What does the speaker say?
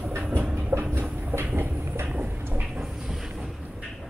(no speech)